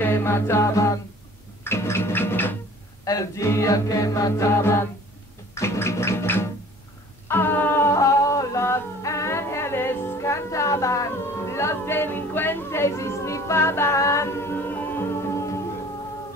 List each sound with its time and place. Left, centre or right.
0.0 s music: left
3.1 s music: left
5.5 s gargling: left
7.2 s a sound: left
7.8 s music: left